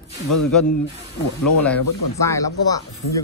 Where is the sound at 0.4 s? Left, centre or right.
Left.